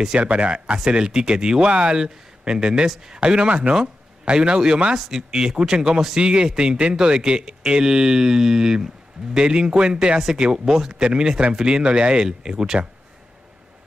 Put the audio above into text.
Especial para hacer el ticket igual, ¿me entendés? Hay uno más, ¿no? Hay un audio más y escuchen cómo sigue este intento de que el delincuente hace que vos termines transfiriéndole a él. Escucha.